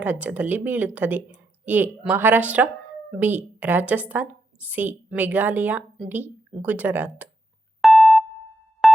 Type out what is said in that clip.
ರಾಜ್ಯದಲ್ಲಿ ಬೀಳುತ್ತದೆ? A Maharashtra, B Rajasthan, C Meghalaya, D Gujarat.